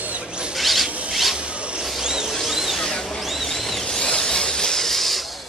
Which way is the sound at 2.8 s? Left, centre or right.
Centre.